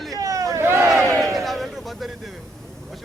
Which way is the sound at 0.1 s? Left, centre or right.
Right.